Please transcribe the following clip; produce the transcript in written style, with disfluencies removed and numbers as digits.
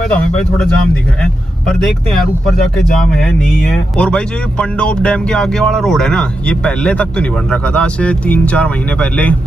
तो हमें भाई थोड़ा जाम दिख रहा है, पर देखते हैं यार ऊपर जाके जाम है नहीं है। और भाई जो ये पंडोह डैम के आगे वाला रोड है ना, ये पहले तक तो नहीं बन रखा था, आज से 3-4 महीने पहले।